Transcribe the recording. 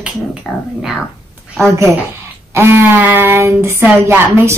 Can go now. Okay. And so yeah, make sure.